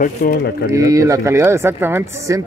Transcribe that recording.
Exacto, la calidad. Y la calidad exactamente se siente.